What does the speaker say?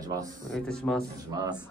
します。お願いいたします。お願いします。